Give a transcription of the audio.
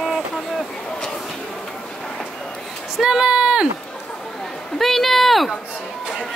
Gaan we. Snelman! Wat ben je nou?